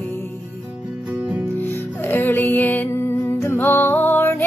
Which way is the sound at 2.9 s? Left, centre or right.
Left.